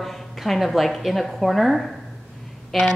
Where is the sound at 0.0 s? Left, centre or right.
Centre.